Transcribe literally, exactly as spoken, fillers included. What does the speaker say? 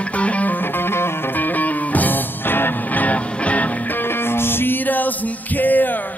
She doesn't care.